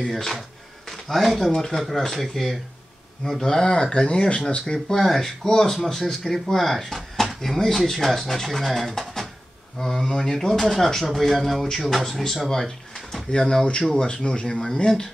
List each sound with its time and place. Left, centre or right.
0.0 s speech: centre; by 4.7 s left
4.7 s speech: centre
11.1 s speech: centre